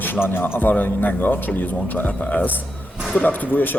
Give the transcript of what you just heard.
Zasilania awaryjnego, czyli złącze EPS, które aktywuje się.